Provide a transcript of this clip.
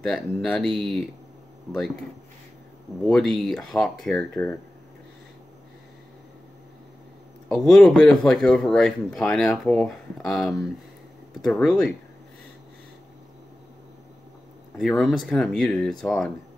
That nutty, like, woody hop character. A little bit of like overripened pineapple, but the aroma's kind of muted. It's odd.